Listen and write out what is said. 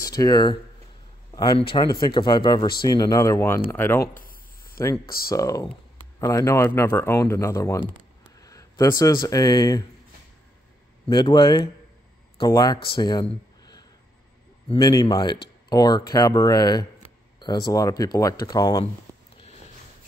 Here. I'm trying to think if I've ever seen another one. I don't think so. And I know I've never owned another one. This is a Midway Galaxian Minimite, or Cabaret, as a lot of people like to call them.